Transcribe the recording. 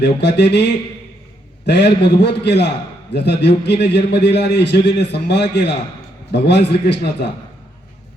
देवकात्यांनी तयार मजबूत केला. जसा देवकीने जन्म दिला आणि यशोदेने सांभाळ केला भगवान श्रीकृष्णाचा.